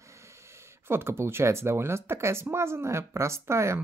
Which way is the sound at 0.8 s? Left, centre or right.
Right.